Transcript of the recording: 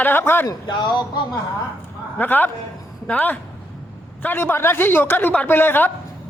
นะครับท่าน อย่าเอากล้องมาหา นะครับ นะ การปฏิบัติหน้าที่อยู่การปฏิบัติไปเลยครับ